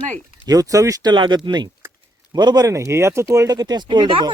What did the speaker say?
नाही. हे चविष्ट लागत नाही, बरोबर आहे ना? हे याचं तोडलं का त्याच तोडलं?